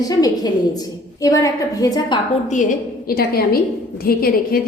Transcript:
মেখে নিয়েছি। এবার একটা ভেজা কাপড় দিয়ে এটাকে আমি ঢেকে রেখে।